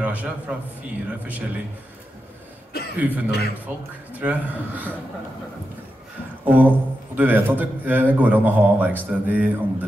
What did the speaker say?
Garasje fra fire forskjellige ufornøyd folk, tror jeg. Og du vet at det går an å ha verksted i andre.